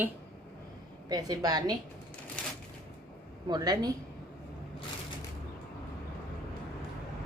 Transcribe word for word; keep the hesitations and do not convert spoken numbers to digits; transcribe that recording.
แปดสิบบาทนี่ หมดแล้วนี่